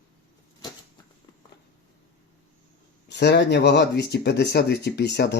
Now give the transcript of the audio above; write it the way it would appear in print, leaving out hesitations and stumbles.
Середня вага 250-250.